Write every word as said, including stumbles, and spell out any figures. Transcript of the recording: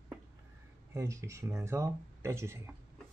해주시면서 떼주세요.